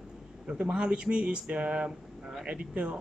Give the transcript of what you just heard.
Dr. Mahalukshmi is the editor